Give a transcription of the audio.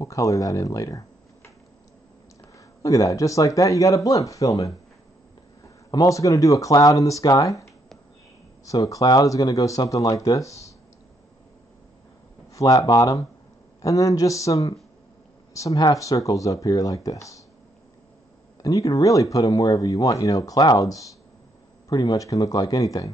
We'll color that in later. Look at that, just like that, you got a blimp filming. I'm also going to do a cloud in the sky. So a cloud is going to go something like this. Flat bottom, and then just some half circles up here like this. And you can really put them wherever you want. You know, clouds pretty much can look like anything.